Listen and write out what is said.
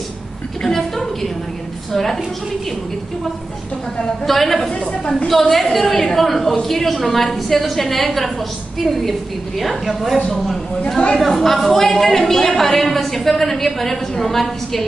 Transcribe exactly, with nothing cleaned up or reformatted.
Και τον εαυτό μου, κυρία Μαριάννα, τη φθορά την προσωπική μου, γιατί και εγώ άνθρωπος. Το καταλαβαίνω. Το ένα από αυτό. Το δεύτερο, λοιπόν, ο κύριος Νομάρχης έδωσε ένα έγγραφο στην διευθύντρια. Για το έβδομο εγώ. Για το έβδομο. Αφού έκανε μία παρέμβαση, αφού έκανε μία παρέμβαση ο Νομάρχης και